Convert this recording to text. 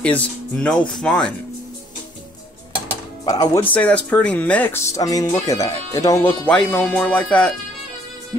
Is no fun. But I would say that's pretty mixed. I mean, look at that. It don't look white no more like that.